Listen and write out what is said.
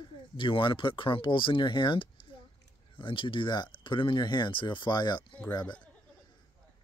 Do you want to put crumples in your hand? Yeah. Why don't you do that? Put them in your hand so you'll fly up and grab it.